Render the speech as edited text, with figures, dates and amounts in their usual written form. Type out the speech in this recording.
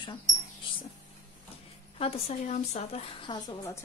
Pişsin. Hardasa yarım saata hazır olacaq.